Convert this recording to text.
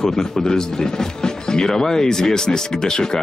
Пехотных подразделений. Мировая известность к ДШК.